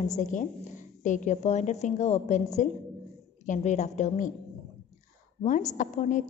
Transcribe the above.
Once again, take your pointer finger or pencil. You can read after me. Once upon a